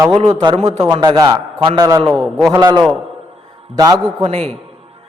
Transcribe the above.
సౌలు తరుముతూ ఉండగా కొండలలో గుహలలో దాగుకొని.